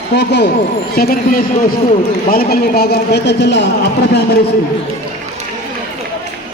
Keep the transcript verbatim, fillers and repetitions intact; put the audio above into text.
Kho kho second place goes to బాలికల విభాగం, బేతచర్ల upper primary school.